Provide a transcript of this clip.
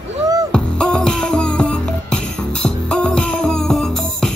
(no speech)